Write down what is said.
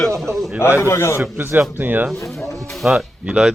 İlayda sürpriz yaptın ya. Ha İlayda.